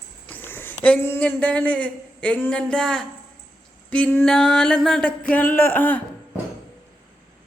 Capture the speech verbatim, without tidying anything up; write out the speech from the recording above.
എങ്ങണ്ടാണ്, എങ്ങണ്ടാ പിന്നാലെ നടക്കാണല്ലോ. ആ.